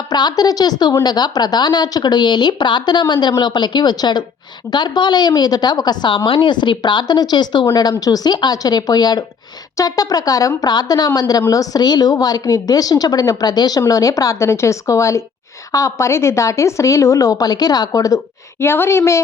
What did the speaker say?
ప్రార్థన చేస్తూ ఉండగా ప్రధానార్చకుడు ఏలీ ప్రార్థనా మందిరం లోపలికి వచ్చాడు. గర్భాలయం ఎదుట ఒక సామాన్య స్త్రీ ప్రార్థన చేస్తూ ఉండడం చూసి ఆశ్చర్యపోయాడు. చట్ట ప్రకారం ప్రార్థనా మందిరంలో స్త్రీలు వారికి నిర్దేశించబడిన ప్రదేశంలోనే ప్రార్థన చేసుకోవాలి. ఆ పరిధి దాటి స్త్రీలు లోపలికి రాకూడదు. ఎవరీమె?